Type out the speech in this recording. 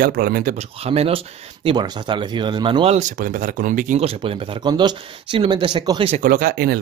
Probablemente pues coja menos. Y bueno, está establecido en el manual, se puede empezar con un vikingo, se puede empezar con dos, simplemente se coge y se coloca en el